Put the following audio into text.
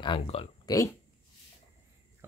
Angle. Okay?